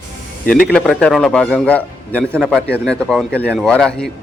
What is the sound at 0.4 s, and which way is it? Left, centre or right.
Speech, left.